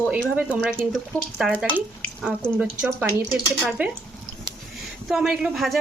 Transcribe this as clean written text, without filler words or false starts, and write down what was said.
তো এইভাবে তোমরা কিন্তু খুব তাড়াতাড়ি কুমড়োর চপ বানিয়ে ফেলতে পারবে। তো আমার এগুলো ভাজা।